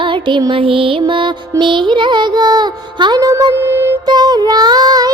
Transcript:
Mahima మీరగా Hanumantharaya.